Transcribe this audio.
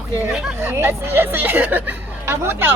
เค I see I see อ่ะพูดต่อ